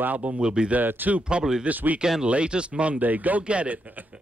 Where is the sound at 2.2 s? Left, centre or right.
Right.